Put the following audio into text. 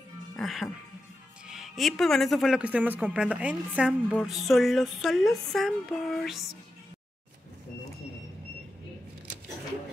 Ajá. Y pues bueno, eso fue lo que estuvimos comprando en Sanborns. Solo Sanborns.